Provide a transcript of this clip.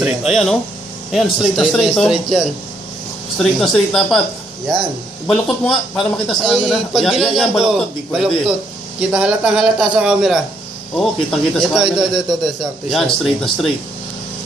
Straight. Ayan, oh. Ayan, straight na straight, oh. Straight yan. Straight na straight dapat. Yan. Baluktot mo nga para makita sa camera. Ay, pag ginanyan Yan, yan, ko, baluktot. Di pwede. Baluktot. Kita halatang halata sa camera. Oo, kitang-kita sa camera. Ito, ito, sakto. Yan, straight na straight.